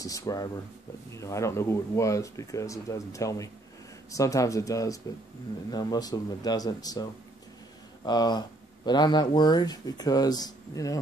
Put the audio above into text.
Subscriber, but you know, I don't know who it was because it doesn't tell me. Sometimes it does, but no, most of them it doesn't. So, but I'm not worried because, you know,